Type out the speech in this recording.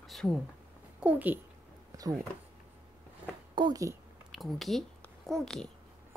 소, 고기, 소, 고기, 고기, 고기.